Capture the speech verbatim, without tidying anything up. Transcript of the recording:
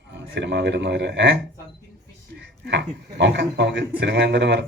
Cinema വരുന്നവരെ ഏ ആ, നോക്കാം നമുക്ക്. സിനിമ എന്തായാലും വരട്ടെ.